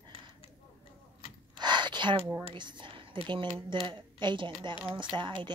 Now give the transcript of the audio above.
categories. The demon, the agent that owns that ID.